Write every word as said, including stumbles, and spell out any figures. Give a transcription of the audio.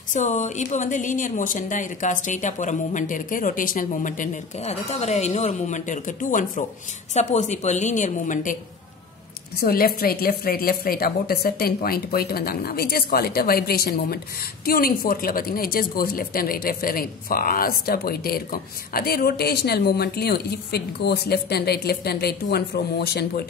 So இப்போ வந்து linear motion தான் இருக்கா, ஸ்ட்ரெயிட்டாக போகிற மூமெண்ட் இருக்குது, ரொட்டேஷனல் மூமெண்ட்னு இருக்குது. அதை தவிர இன்னொரு மூமெண்ட் இருக்குது, டூ அண்ட் ஃப்ரோ. சப்போஸ் இப்போ linear மூமெண்ட்டே, so left right left right left right about a certain point போயிட்டு வந்தாங்கன்னா, we just call it a vibration movement. Tuning ஃபோர்க்கில் பார்த்தீங்கன்னா, it just goes left and right left and right, ஃபாஸ்ட்டாக போயிட்டே இருக்கும். அதே rotational மூமெண்ட்லையும் if it goes left and right left and right to and fro motion போயிட்டு.